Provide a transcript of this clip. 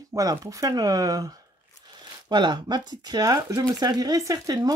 Voilà, pour faire voilà, ma petite créa, je me servirai certainement.